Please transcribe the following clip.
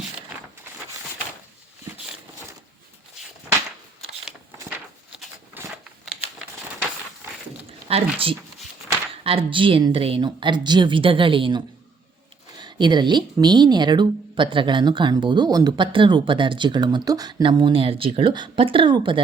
ಅರ್ಜಿ. ಅರ್ಜಿ ಎಂದರೇನು? ಅರ್ಜಿಯ ವಿಧಗಳೇನು? ಇದರಲ್ಲಿ ಮೇನ್ ಎರಡು ಪತ್ರಗಳನ್ನು ಕಾಣ್ಬೋದು. ಒಂದು ಪತ್ರ ರೂಪದ ಅರ್ಜಿಗಳು ಮತ್ತು ನಮೂನೆ ಅರ್ಜಿಗಳು. ಪತ್ರ ರೂಪದ.